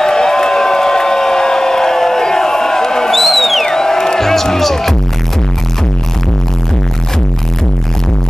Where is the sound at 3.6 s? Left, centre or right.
Centre.